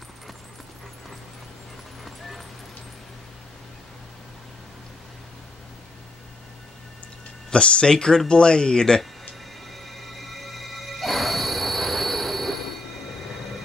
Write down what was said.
The Sacred Blade.